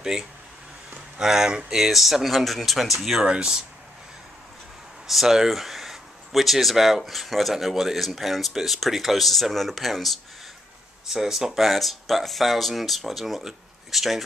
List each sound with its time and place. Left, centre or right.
0.0 s speech: centre
3.3 s speech: centre
5.0 s speech: centre